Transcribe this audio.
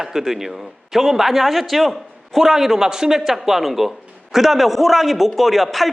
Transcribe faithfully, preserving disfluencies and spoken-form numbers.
잡거든요. 경험 많이 하셨죠? 호랑이로 막 수맥 잡고 하는 거. 그 다음에 호랑이 목걸이와 팔.